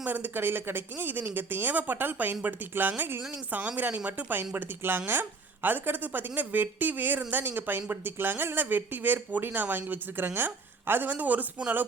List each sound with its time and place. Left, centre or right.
0.0 s a woman's voice: right